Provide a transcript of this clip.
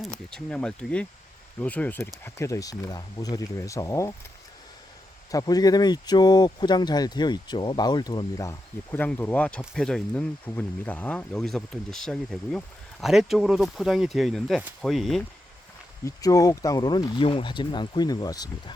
이게 책량 말뚝이 요소 요소 이렇게 박혀져 있습니다. 모서리로 해서. 자, 보시게 되면 이쪽 포장 잘 되어 있죠. 마을 도로입니다. 이 포장도로와 접해져 있는 부분입니다. 여기서부터 이제 시작이 되고요. 아래쪽으로도 포장이 되어 있는데 거의 이쪽 땅으로는 이용을 하지는 않고 있는 것 같습니다.